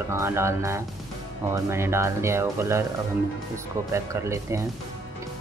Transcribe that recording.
कहाँ डालना है, और मैंने डाल दिया है वो कलर। अब हम इसको पैक कर लेते हैं।